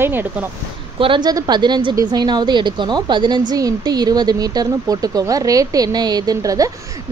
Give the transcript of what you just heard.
எடுக்கணும். குறைஞ்சது 15 டிசைனாவது எடுக்கணும். 15 இன்ட்டு 20 மீட்டர்னு போட்டுக்கோங்க. ரேட்டு என்ன ஏதுன்றது.